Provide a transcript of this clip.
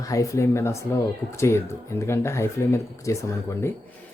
High flame మీద అసలు cook చేయొద్దు. ఎందుకంటే హై ఫ్లేమ్ మీద కుక్ చేసామనుకోండి,